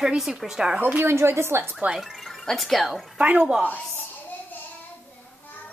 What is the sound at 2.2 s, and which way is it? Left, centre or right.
Speech, centre.